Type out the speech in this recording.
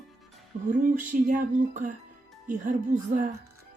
Груші, яблука і гарбуза.